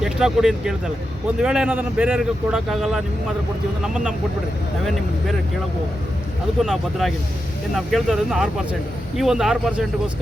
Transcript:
Extra ಕೊಡಿ ಅಂತ ಕೇಳ್ತಾಯಿಲ್ಲ. ಒಂದು ವೇಳೆ ಏನಾದ್ರೂ ಬೇರೆಯವ್ರಿಗೆ ಕೊಡೋಕ್ಕಾಗಲ್ಲ, ನಿಮ್ಗೆ ಮಾತ್ರ ಕೊಡ್ತೀವಿ ಅಂದ್ರೆ ನಮ್ಮನ್ನು ನಮ್ಗೆ ಕೊಟ್ಬಿಡ್ರಿ, ನಾವೇನು ನಿಮ್ಮನ್ನು ಬೇರೆ ಕೇಳೋಕೆ ಹೋಗಲ್ಲ. ಅದಕ್ಕೂ ನಾವು ಭದ್ರಾಗಿರ್ತೀವಿ. ಏನು ನಾವು ಕೇಳ್ತಾ ಇರೋದ್ರಿಂದ 6%, ಈ ಒಂದು 6%ಗೋಸ್ಕರ.